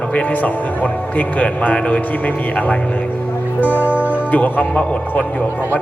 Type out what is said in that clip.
ประเภทที่สองคือคนที่เกิดมาโดยที่ไม่มีอะไรเลย อยู่กับคำว่าอดทนอยู่กับคำว่า